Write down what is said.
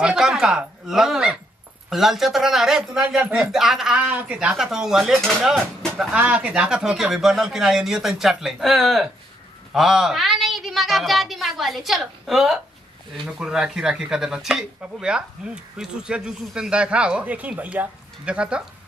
और कम का ललचत रहना रे तू ना जानती आ आ के झाका था वहाँ लेट हो ना तो आ के झाका था कि अभी बनल कि ना ये नियो तन चाट ले। हां। हाँ नहीं दिमाग आप जा दिमाग वाले चलो। एमे कुल राखी राखी का देना छी। पप्पू भैया पीसू से जूसू तन देखा हो। देखी भैया। देखा तो।